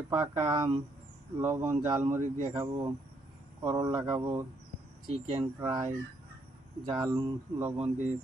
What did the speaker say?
পাকা আম লবণ ঝালমুড়ি দিয়ে খাবো, করলা খাবো, চিকেন ফ্রাই ঝাল লবণ দিয়ে।